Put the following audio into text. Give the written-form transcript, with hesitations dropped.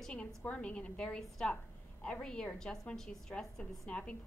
Itching and squirming and very stuck. Every year, just when she's stressed to the snapping